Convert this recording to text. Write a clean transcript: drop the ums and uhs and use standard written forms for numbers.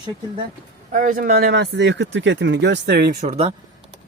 Şekilde. Aracın ben hemen size yakıt tüketimini göstereyim şurada.